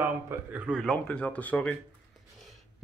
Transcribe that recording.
Gloeilamp in zetten, sorry.